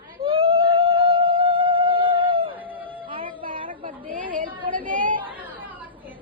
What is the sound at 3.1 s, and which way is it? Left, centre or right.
Music, centre.